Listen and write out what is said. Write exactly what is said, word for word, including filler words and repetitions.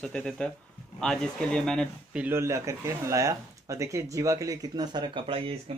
सोते थे, तो आज इसके लिए मैंने पिल्लो ला करके लाया। और देखिए जीवा के लिए कितना सारा कपड़ा ये इसके।